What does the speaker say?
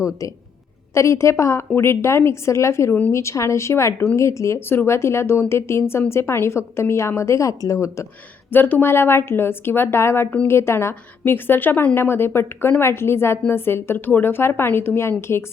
होते. तर इथे पहा, उडीद डाळ मिक्सरला फिरवून मी छान अशी वाटून घेतली आहे. सुरुवातीला 2 ते 3 चमचे पाणी फक्त मी यामध्ये घातलं होतं. जर तुम्हाला वाटलंच किंवा डाळ वाटून घेताना मिक्सरच्या भांड्यामध्ये पटकन वाटली जात नसेल तर थोडंफार पाणी तुम्ही आणखी एक